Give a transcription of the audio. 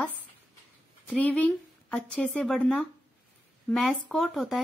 Thriving अच्छे से बढ़ना। मैस्कॉट होता है।